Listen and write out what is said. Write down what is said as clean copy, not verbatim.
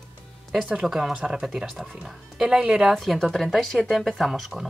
Esto es lo que vamos a repetir hasta el final. En la hilera 137 empezamos con